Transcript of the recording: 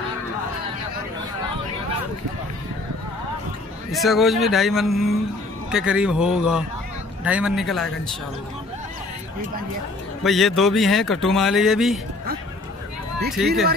इसका गोश्त भी 2.5 मन के करीब होगा, 2.5 मन निकल आएगा इंशाअल्लाह। भाई ये दो भी हैं कट्टू माल है ये भी, ठीक है।